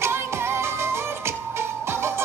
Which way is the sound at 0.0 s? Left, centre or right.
Right.